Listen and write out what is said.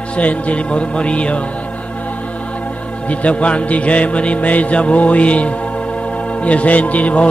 Senti il mormorio di quanti gemono in mezzo a voi, io sento il vostro.